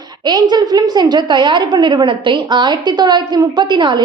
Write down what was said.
Angel films என்ற தயாரிப்பு நிறுவனத்தை 1934.